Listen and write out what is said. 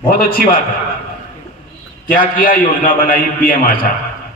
बहुत अच्छी बात है। क्या किया, योजना बनाई पीएम आशा।